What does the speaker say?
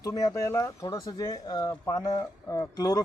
तुम्ही आता याला थोडंसं जे पानं क्लोरो.